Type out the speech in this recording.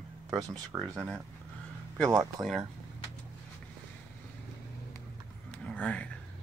Throw some screws in it. Be a lot cleaner. All right.